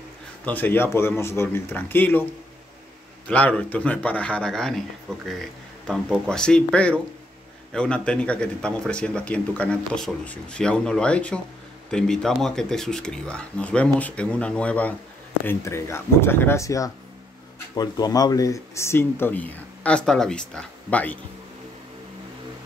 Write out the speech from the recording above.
Entonces ya podemos dormir tranquilo. Claro, esto no es para haraganes, porque tampoco así, pero es una técnica que te estamos ofreciendo aquí en tu canal Top Solution. Si aún no lo ha hecho, te invitamos a que te suscribas. Nos vemos en una nueva entrega. Muchas gracias por tu amable sintonía. Hasta la vista. Bye.